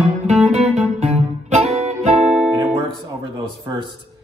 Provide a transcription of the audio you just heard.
And it works over those first